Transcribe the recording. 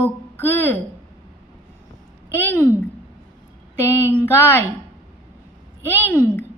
கொக்கு. இங் தேங்காய். இங்.